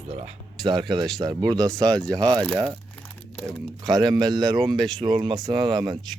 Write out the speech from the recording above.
Lira. İşte arkadaşlar, burada sadece hala karameller 15 lira olmasına rağmen.